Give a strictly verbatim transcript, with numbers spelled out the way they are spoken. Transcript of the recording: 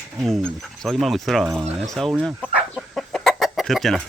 오, 싸우지 말고 있어라. 왜 싸우냐? 덥잖아.